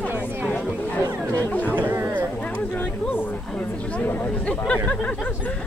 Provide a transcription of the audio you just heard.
That was really cool.